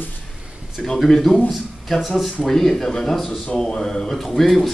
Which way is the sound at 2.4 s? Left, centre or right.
Centre.